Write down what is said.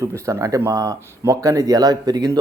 చూపిస్తాను. అంటే మా మొక్క అనేది ఎలా పెరిగిందో.